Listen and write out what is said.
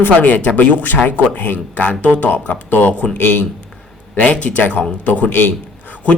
ฟังเนี่ยจะประยุกต์ใช้กฎแห่งการโต้ตอบกับตัวคุณเอง และจิตใจของตัวคุณเอง คุณ